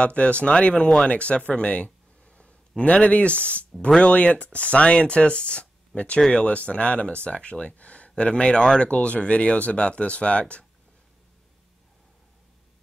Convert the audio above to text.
This, not even one except for me. None of these brilliant scientists, materialists and atomists actually, that have made articles or videos about this fact.